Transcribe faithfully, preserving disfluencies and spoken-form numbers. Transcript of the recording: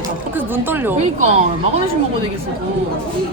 그래서 눈 떨려. 그러니까 마그네슘 먹어야 되겠어 더.